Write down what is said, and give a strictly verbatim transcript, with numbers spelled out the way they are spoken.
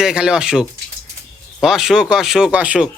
খালি অসুখ অসুখ অসুখ অসুখ।